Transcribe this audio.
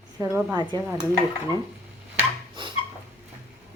सर्व भाज्या घालून घेतल्या.